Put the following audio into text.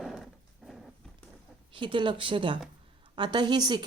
इथे लक्ष द्या. आता ही.